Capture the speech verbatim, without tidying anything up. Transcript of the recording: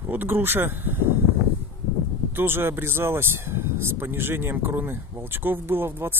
Вот груша тоже обрезалась с понижением кроны. Волчков было в двадцать.